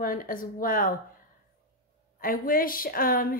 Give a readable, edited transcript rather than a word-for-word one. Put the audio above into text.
One as well. I wish